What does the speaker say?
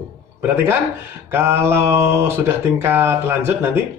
Perhatikan, kalau sudah tingkat lanjut nanti.